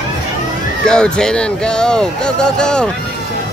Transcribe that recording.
Go, Jaden, go! Go, go, go!